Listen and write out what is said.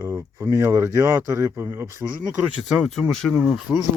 Поміняли радіатори, обслужили. Ну, коротше, цю машину ми обслужували.